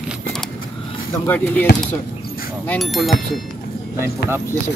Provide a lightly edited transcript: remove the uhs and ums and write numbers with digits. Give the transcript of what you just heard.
Damguard Elias, sir. 9 pull-ups, sir. 9 pull-ups. Yes, sir.